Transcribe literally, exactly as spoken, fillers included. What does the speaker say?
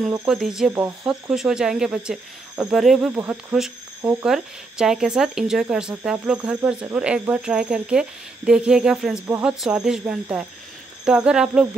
लोग को दीजिए, बहुत खुश हो जाएंगे बच्चे और बड़े भी बहुत खुश होकर चाय के साथ एंजॉय कर सकते हैं। आप लोग घर पर ज़रूर एक बार ट्राई करके देखिएगा फ्रेंड्स, बहुत स्वादिष्ट बनता है। तो अगर आप लोग।